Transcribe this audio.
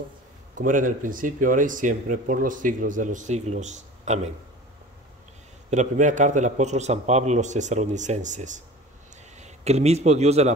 Como era en el principio, ahora y siempre, por los siglos de los siglos. Amén. De la primera carta del apóstol San Pablo a los tesalonicenses. Que el mismo Dios de la